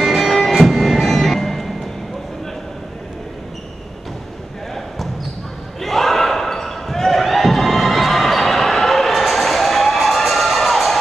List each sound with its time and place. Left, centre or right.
0.0 s music: centre
5.8 s basketball bounce: centre